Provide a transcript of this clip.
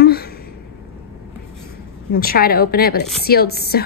I'm gonna try to open it, but it's sealed so